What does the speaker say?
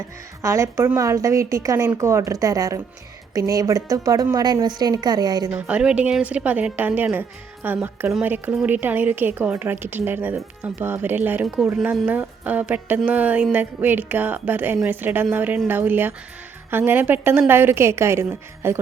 ആളെപ്പോഴും ആളുടെ വീട്ടിലേക്കാണ് എനിക്ക് ഓർഡർ തരാറ്. പിന്നെ ഇവിടുത്തെ ഉപ്പാടും ഉമ്മാടെ ആനിവേഴ്സറി എനിക്കറിയായിരുന്നു. അവർ വെഡിങ് ആനിവേഴ്സറി 18-ാം തീയതിയാണ്. മക്കളും മരുമക്കളും കൂടിയിട്ടാണ് ഈ ഒരു കേക്ക് ഓർഡർ ആക്കിയിട്ടുണ്ടായിരുന്നത്. അപ്പോൾ അവരെല്ലാവരും കൂടുന്ന അന്ന് പെട്ടെന്ന് ഇന്ന് മേടിക്കുക, ആനിവേഴ്സറിയുടെ അന്ന് അവരുണ്ടാവില്ല, അങ്ങനെ പെട്ടെന്നുണ്ടായ ഒരു കേക്കായിരുന്നു. അത്.